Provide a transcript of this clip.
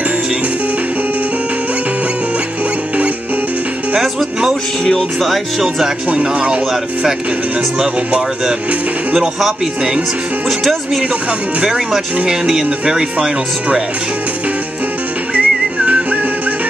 Energy. As with most shields, the ice shield's actually not all that effective in this level, bar the little hoppy things, which does mean it'll come very much in handy in the very final stretch.